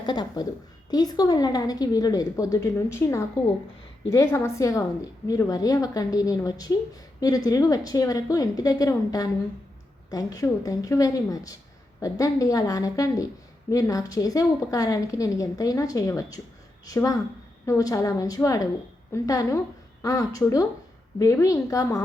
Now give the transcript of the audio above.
తప్పదు. తీసుకువెళ్ళడానికి వీలులేదు. పొద్దుటి నుంచి నాకు ఇదే సమస్యగా ఉంది. మీరు వర్రీ అవ్వకండి. నేను వచ్చి మీరు తిరిగి వచ్చే వరకు ఇంటి దగ్గర ఉంటాను. Thank you, thank you very much. వద్దండి, అలా అనకండి. మీరు నాకు చేసే ఉపకారానికి నేను ఎంతైనా చేయవచ్చు. శివ, నువ్వు చాలా మంచివాడవు. ఉంటాను. చూడు బేబీ ఇంకా మా.